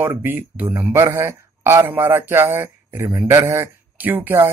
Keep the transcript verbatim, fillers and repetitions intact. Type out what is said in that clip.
और बी दो नंबर है, आर हमारा क्या है, रिमाइंडर है, क्यू क्या है।